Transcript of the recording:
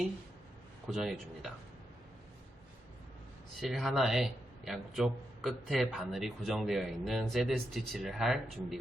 고정해 줍니다. 실 하나에 양쪽 끝에 바늘이 고정되어 있는 saddle stitch를 할 준비가.